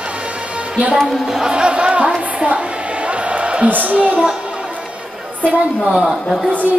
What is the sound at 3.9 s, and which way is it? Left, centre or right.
Music, right.